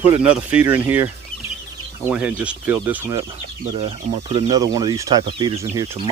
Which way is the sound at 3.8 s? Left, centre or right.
Right.